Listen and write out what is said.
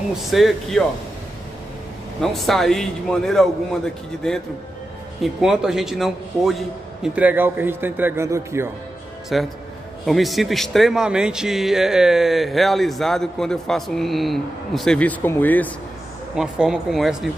Almocei aqui, ó. Não saí de maneira alguma daqui de dentro enquanto a gente não pôde entregar o que a gente está entregando aqui, ó. Certo? Eu me sinto extremamente realizado quando eu faço um serviço como esse, uma forma como essa de